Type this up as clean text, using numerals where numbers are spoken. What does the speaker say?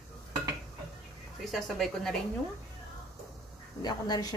So, isasabay ko na rin yung, hindi ako na rin siya.